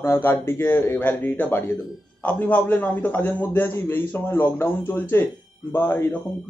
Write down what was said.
আপনার কার্ডটিকে ভ্যালিডিটিটা বাড়িয়ে দেবো। আপনি ভাবলেন আমি তো কাজের মধ্যে আছি, এই সময় লকডাউন চলছে বা এইরকম।